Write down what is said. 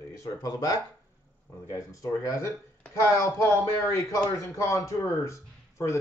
Sorry, puzzle back. One of the guys in the store here has it. Kyle Palmieri, colors and contours for the